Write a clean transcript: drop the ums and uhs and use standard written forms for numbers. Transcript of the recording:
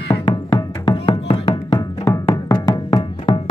(no speech)